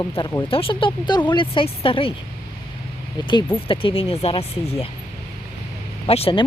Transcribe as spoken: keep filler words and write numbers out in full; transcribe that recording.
Торговлі. Тому що дом торговлі цей старий, який був, такий він і зараз і є. Бачите, не.